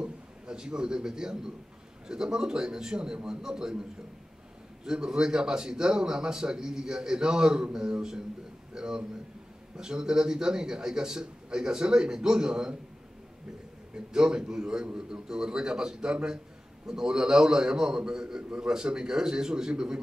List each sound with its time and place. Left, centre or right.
0.0 s a man's voice: centre
4.8 s a man's voice: centre
13.9 s a man's voice: right